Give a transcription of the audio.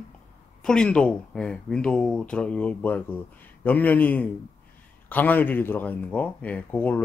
Full window, 예, window 들어, 이거 뭐야, 그 옆면이 강화유리로 들어가 있는 거, 예, 그걸로.